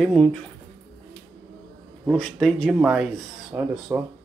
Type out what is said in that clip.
Muito. Gostei demais. Olha só.